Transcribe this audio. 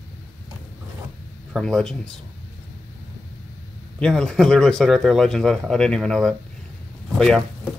From Legends. Yeah, I literally said right there, Legends. I didn't even know that. But yeah.